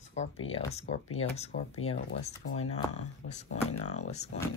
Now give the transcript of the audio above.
Scorpio, Scorpio, Scorpio, what's going on? What's going on? What's going